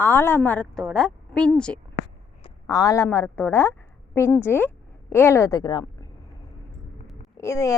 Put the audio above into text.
ஆலமரத்தோட பிஞ்சு, ஆலமரத்தோட பிஞ்சு 70 கிராம். இது.